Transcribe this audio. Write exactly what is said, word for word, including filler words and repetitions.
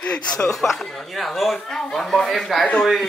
Sợ quá. Nó như nào thôi. Còn bọn em gái tôi.